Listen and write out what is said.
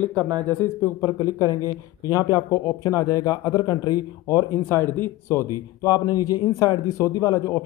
Click करना है। जैसे इस पे ऊपर क्लिक करेंगे तो यहाँ पे आपको ऑप्शन आ जाएगा अदर कंट्री और इनसाइड the Saudi. तो आपने नीचे इनसाइड the Saudi वाला जो ऑप्शन